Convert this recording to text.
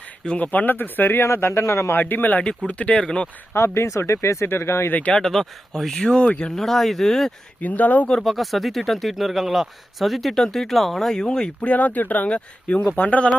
இவங்க பண்ணதுக்கு சரியான தண்டனை நம்ம அடி மேலே அடி கொடுத்துட்டே இருக்கணும் அப்படின்னு சொல்லிட்டு பேசிட்டு இருக்காங்க. இதை கேட்டதும் ஐயோ என்னடா இது, இந்த அளவுக்கு ஒரு பக்கம் சதி திட்டம் தீட்டுன்னு இருக்காங்களா, சதி திட்டம் தீட்டலாம், ஆனால் இவங்க இப்படியெல்லாம் தீட்டுறாங்க, இவங்க பண்ணுறதெல்லாம்.